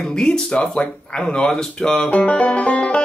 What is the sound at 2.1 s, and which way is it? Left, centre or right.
Music, left.